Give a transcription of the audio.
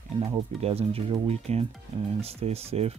And I hope you guys enjoy your weekend and stay safe.